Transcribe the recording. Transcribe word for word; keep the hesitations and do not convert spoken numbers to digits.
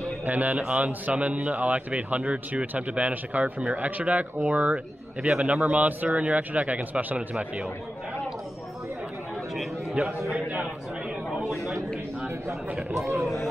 And then on summon, I'll activate Hunder to attempt to banish a card from your extra deck, or if you have a number monster in your extra deck, I can special summon it to my field. Yep. Okay.